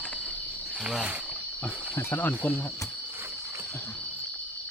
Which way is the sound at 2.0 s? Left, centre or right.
Left.